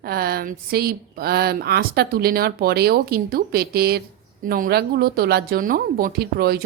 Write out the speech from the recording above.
সেই আঁশটা তুলে নেওয়ার পরেও কিন্তু পেটের নোংরাগুলো তোলার জন্য বঁটির প্রয়োজন।